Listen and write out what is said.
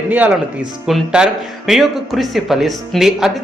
నిర్ణయాలను తీసుకుంటారు. మీ యొక్క కృషి ఫలిస్తుంది.